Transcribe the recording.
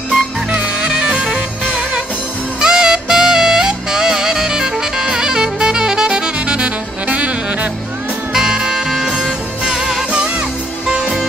(no speech)